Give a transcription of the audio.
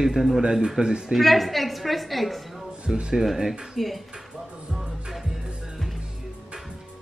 Then what I do, because it stays. Press X, press X. So say on X. Yeah.